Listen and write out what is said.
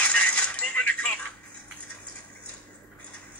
Move into cover.